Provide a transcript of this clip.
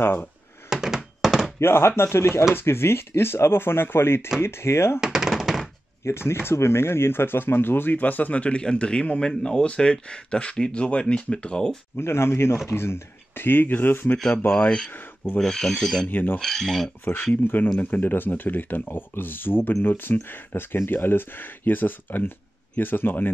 Gitarre. Ja, hat natürlich alles Gewicht, ist aber von der Qualität her jetzt nicht zu bemängeln. Jedenfalls, was man so sieht, was das natürlich an Drehmomenten aushält, das steht soweit nicht mit drauf. Und dann haben wir hier noch diesen T-Griff mit dabei, wo wir das Ganze dann hier noch mal verschieben können. Und dann könnt ihr das natürlich dann auch so benutzen. Das kennt ihr alles. Hier ist das noch an den